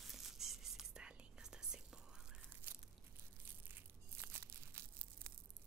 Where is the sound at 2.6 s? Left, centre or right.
Right.